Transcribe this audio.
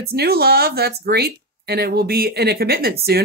It's new love, that's great. And it will be in a commitment soon.